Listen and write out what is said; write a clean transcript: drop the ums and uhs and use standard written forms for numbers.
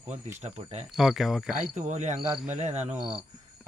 ಅಂತ ಇಷ್ಟಪಟ್ಟೆ. Okay okay ಆಯಿತು, ಹೋಲಿ. ಹಂಗಾದ್ಮೇಲೆ ನಾನು.